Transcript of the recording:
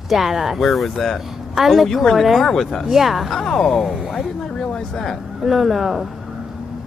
At us. Where was that? On the You were in the car with us. Yeah. Oh, why didn't I realize that? I don't know.